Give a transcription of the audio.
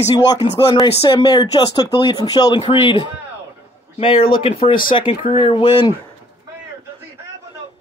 Easy Watkins Glen race. Sam Mayer just took the lead from Sheldon Creed. Mayer looking for his second career win.